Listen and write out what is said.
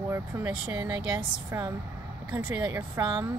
Or permission, I guess, from the country that you're from.